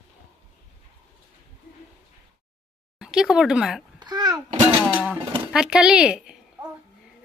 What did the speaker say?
কি খবৰ তোমাৰ? ভাল। ভাত খালি?